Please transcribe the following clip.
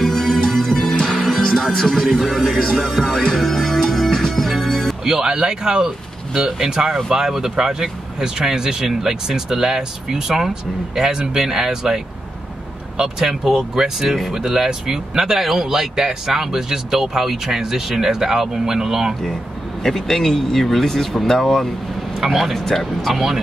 There's not too many real niggas left out here. Yo, I like how the entire vibe of the project has transitioned, like, since the last few songs. It hasn't been as, like, up-tempo, aggressive with the last few. Not that I don't like that sound, but it's just dope how he transitioned as the album went along. Yeah. Everything he releases from now on, I'm on it. I'm on it.